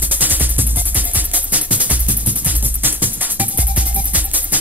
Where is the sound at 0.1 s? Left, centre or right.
Right.